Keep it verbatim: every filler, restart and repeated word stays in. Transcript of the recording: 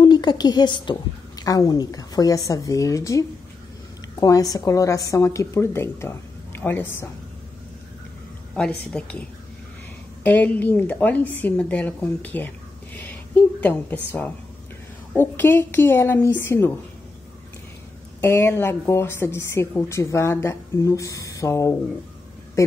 Única que restou, a única, foi essa verde, com essa coloração aqui por dentro, ó. Olha só. Olha esse daqui. É linda. Olha em cima dela como que é. Então, pessoal, o que que ela me ensinou? Ela gosta de ser cultivada no sol.